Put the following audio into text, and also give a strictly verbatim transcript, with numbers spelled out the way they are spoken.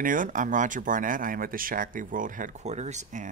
Afternoon. I'm Roger Barnett. I am at the Shaklee World Headquarters, and